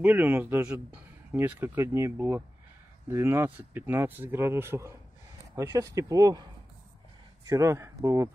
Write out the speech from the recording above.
Были у нас даже несколько дней было 12-15 градусов. А сейчас тепло. Вчера было.